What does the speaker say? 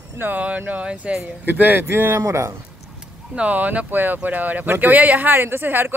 No, no, en serio. ¿Y usted tiene enamorado? No, no puedo por ahora, porque voy a viajar, entonces dejar